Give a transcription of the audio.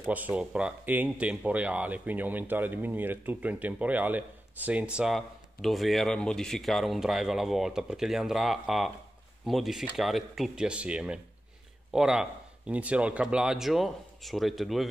Qua sopra e in tempo reale, quindi aumentare e diminuire tutto in tempo reale senza dover modificare un drive alla volta, perché li andrà a modificare tutti assieme. Ora inizierò il cablaggio su rete 2.